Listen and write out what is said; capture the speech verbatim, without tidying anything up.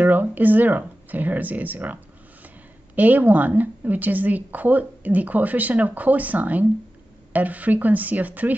Is zero. So here's A zero. A one, which is the, co the coefficient of cosine at a frequency of three.